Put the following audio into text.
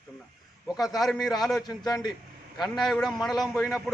ఒకసారి మీరు ఆలోచించండి. కన్నాయిగూడెం మండలం పోయినప్పుడు.